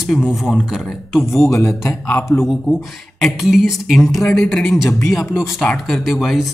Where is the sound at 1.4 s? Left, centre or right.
Left.